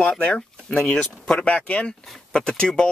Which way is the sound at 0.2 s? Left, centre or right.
Centre.